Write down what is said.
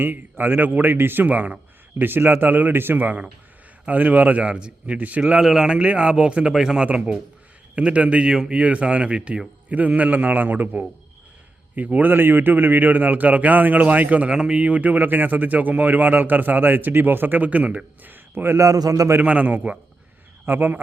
അതിന്റെ കൂടെ ഈ ഡിഷും വാങ്ങണം. ഡിഷില്ലാത്ത ആളുകൾ ഡിഷും വാങ്ങണം, അതിന് വേറെ ചാർജ്. ഇനി ഡിഷുള്ള ആളുകളാണെങ്കിൽ ആ ബോക്സിന്റെ പൈസ മാത്രം പോകും. എന്നിട്ട് എന്ത് ചെയ്യും? ഈ ഒരു സാധനം ഫിറ്റ് ചെയ്യും. ഇത് ഇന്നല്ല നാളെ അങ്ങോട്ട് പോകും. ഈ കൂടുതൽ യൂട്യൂബിൽ വീഡിയോ ഇടുന്ന ആൾക്കാരൊക്കെ നിങ്ങൾ വാങ്ങിക്കുമെന്ന്. കാരണം ഈ യൂട്യൂബിലൊക്കെ ഞാൻ ശ്രദ്ധിച്ച് നോക്കുമ്പോൾ ഒരുപാട് ആൾക്കാർ സാധാ HD ബോക്സൊക്കെ വിൽക്കുന്നുണ്ട്. അപ്പോൾ എല്ലാവരും സ്വന്തം വരുമാനം നോക്കുക. അപ്പം.